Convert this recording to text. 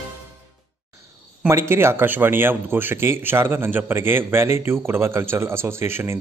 ಮಡಿಕೇರಿ ಆಕಾಶವಾಣಿಯ ಉದ್ಘೋಷಕಿ Sharada ನಂಜಪ್ಪರಿಗೆ valley due Kodava cultural association.